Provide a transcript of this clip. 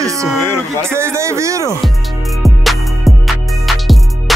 Isso? Vocês nem viram.